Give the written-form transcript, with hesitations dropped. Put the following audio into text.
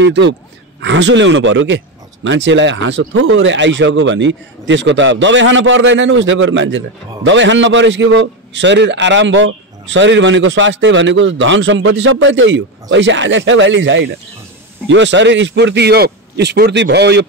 त्यो हाँसो ल्याउनु पर्यो के, मान्छेलाई हाँसो थोरै आइसक्यो भने त्यसको त दबाई खान पर्दैन नि उसले। बरु मान्छेले दबाई खान पऱ्यो के भयो, शरीर आराम भयो। शरीर भनेको स्वास्थ्य भनेको धन सम्पत्ति सबै त्यही हो, पैसा आज छ भोलि छैन। यो शरीर स्फूर्ति हो, स्फूर्ति भयो यो।